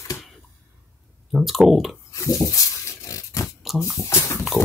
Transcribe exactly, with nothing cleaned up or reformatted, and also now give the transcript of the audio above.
Now it's cold. Hot, cold.